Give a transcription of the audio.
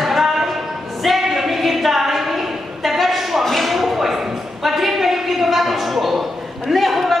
Брали, землю не віддали ми. Тепер що? Ми не уходимо. Потрібно ліквідувати школу. Не голова.